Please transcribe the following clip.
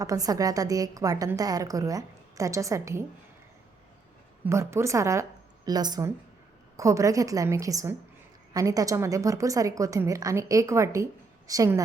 आपण सगळ्यात आधी एक वाटण तयार करूया. त्याच्यासाठी भरपूर सारा लसूण, खोबरं घेतलं आहे मी खिसून आणि त्याच्यामध्ये भरपूर सारी कोथिंबीर आणि एक वाटी शेंगदाणे.